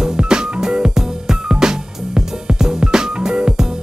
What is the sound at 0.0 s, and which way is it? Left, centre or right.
Music, centre.